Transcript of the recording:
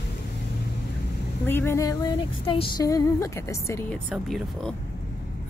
Leaving Atlantic Station. Look at the city, it's so beautiful.